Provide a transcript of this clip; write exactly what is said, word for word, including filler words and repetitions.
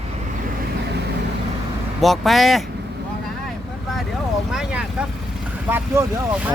บอกไป บอกได้เพิ่นว่าเดี๋ยวออกมายากครับ วัดโยเดี๋ยวออกมา